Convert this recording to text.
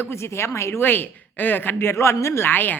กูสิแถมให้ด้วย คันเดือดร้อนเงินหลายอะ